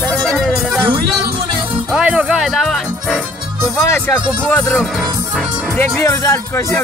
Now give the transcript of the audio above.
Hai, nu, hai, давай! Cu Vașca, cu Bodru. Debil, jalco și.